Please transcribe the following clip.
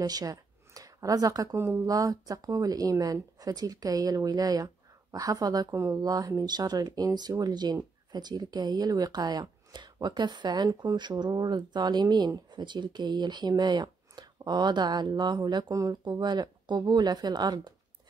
نشاء. رزقكم الله التقوى والإيمان، فتلك هي الولاية، وحفظكم الله من شر الإنس والجن، فتلك هي الوقاية، وكف عنكم شرور الظالمين، فتلك هي الحماية، ووضع الله لكم القبول في الأرض.